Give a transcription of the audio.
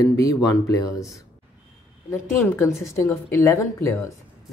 Be 1 players. In a team consisting of 11 players,